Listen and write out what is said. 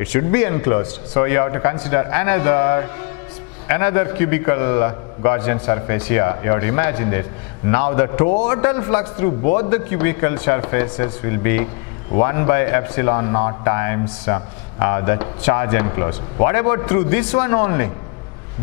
It should be enclosed. So you have to consider another cubical Gaussian surface here. You have to imagine this. Now the total flux through both the cubical surfaces will be 1 by epsilon naught times the charge enclosed. What about through this one only?